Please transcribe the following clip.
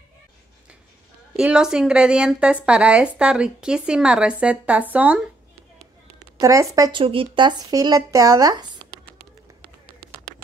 Y los ingredientes para esta riquísima receta son 3 pechuguitas fileteadas,